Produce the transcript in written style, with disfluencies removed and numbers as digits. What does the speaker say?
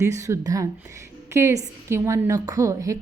सुद्धा केस किंवा नखं हे.